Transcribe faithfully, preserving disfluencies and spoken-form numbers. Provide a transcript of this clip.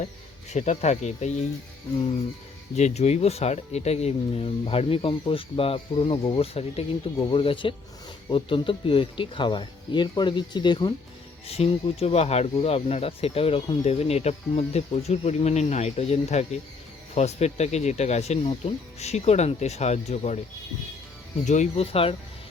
সেটা থাকে। তাই এই যে জৈব সার, এটা ভার্মি কম্পোস্ট বা পুরনো গোবর সার, এটা কিন্তু গোবর গাছের অত্যন্ত প্রিয় একটি খাবার। এরপরে দিচ্ছি দেখুন শিংকুচো বা হাড় গুঁড়ো, আপনারা সেটাও এরকম দেবেন। এটার মধ্যে প্রচুর পরিমাণে নাইট্রোজেন থাকে, ফসফেট থাকে, যেটা গাছের নতুন শিকড় আনতে সাহায্য করে। জৈব সার।